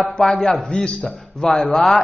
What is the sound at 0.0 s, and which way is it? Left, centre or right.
Speech, centre.